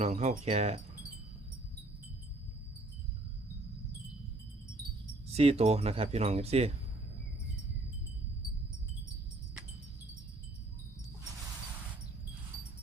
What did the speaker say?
น้องเฮาแค่ 4ตัวนะครับพี่น้อง FC